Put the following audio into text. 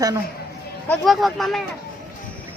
Ano? Wag, wag, wag, mamaya.